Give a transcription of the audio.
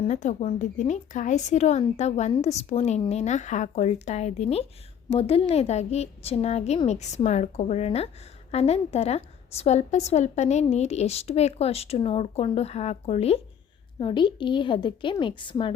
ತಗೊಂಡಿದ್ದೀನಿ. ಕಾಯಿಸಿರೋ ಅಂಥ 1 ಸ್ಪೂನ್ ಎಣ್ಣೆನ ಹಾಕ್ಕೊಳ್ತಾ ಇದ್ದೀನಿ. ಮೊದಲನೇದಾಗಿ ಚೆನ್ನಾಗಿ ಮಿಕ್ಸ್ ಮಾಡ್ಕೊಬಿಡೋಣ. ಅನಂತರ ಸ್ವಲ್ಪ ಸ್ವಲ್ಪನೇ ನೀರು ಎಷ್ಟು ಬೇಕೋ ಅಷ್ಟು ನೋಡಿಕೊಂಡು ಹಾಕ್ಕೊಳ್ಳಿ. ನೋಡಿ, ಈ ಹದಕ್ಕೆ ಮಿಕ್ಸ್.